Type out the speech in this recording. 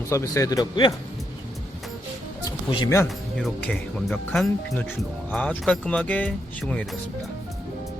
서비스 해드렸고요. 보시면 이렇게 완벽한 비노출로 아주 깔끔하게 시공해드렸습니다.